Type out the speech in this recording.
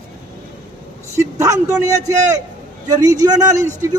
সিদ্ধান্ত নিয়েছে যে রিজিওনাল ইনস্টিটিউট।